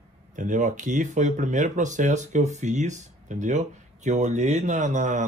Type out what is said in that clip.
Entendeu? Aqui foi o primeiro processo que eu fiz, entendeu? Que eu olhei na